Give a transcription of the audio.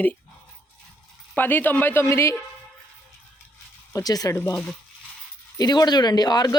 1099 వచ్చేసాడు బాబు. ఇది కూడా చూడండి.